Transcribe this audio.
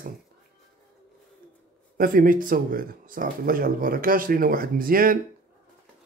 ما فيه ما يتصوب هذا. صافي الله يجعل البركة. شرينا واحد مزيان.